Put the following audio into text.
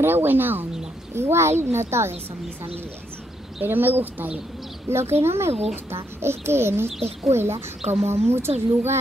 Re buena onda. Igual no todos son mis amigos, pero me gusta ir. Lo que no me gusta es que en esta escuela, como en muchos lugares,